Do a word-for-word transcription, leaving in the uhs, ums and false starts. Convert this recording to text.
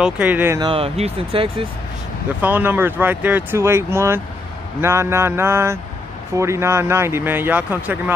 Located in uh, Houston, Texas. The phone number is right there, two eight one, nine nine nine, four nine nine zero, man. Y'all come check them out.